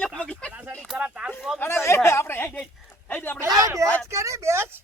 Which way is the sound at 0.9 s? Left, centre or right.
Centre.